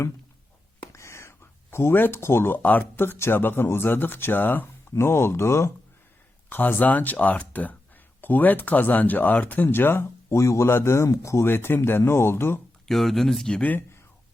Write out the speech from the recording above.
Kuvvet kolu arttıkça, bakın uzadıkça ne oldu? Kazanç arttı. Kuvvet kazancı artınca uyguladığım kuvvetim de ne oldu? Gördüğünüz gibi.